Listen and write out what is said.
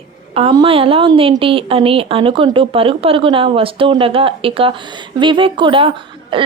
ఆ అమ్మాయి ఎలా ఉందేంటి అని అనుకుంటూ పరుగు పరుగున వస్తూ ఉండగా ఇక వివేక్ కూడా.